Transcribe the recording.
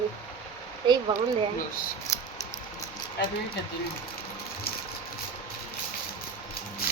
ఏయ్, బాగుంది. 5 మినిట్స్.